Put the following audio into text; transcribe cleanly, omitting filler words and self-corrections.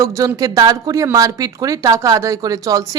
লোকজনকে দাঁড় করিয়ে মারপিট করে টাকা আদায় করে চলছে।